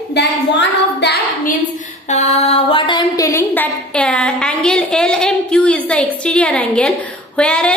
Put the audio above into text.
That one of that means what I am telling that angle LMQ is the exterior angle, whereas